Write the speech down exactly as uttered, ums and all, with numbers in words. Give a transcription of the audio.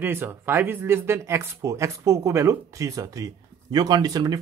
नै छ five is less than x four x फोरको value three छ थ्री यो condition पनि।